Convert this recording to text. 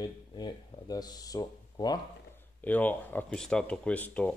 E adesso qua, e ho acquistato questo.